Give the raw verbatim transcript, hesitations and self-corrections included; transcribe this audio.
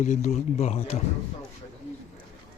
Багато.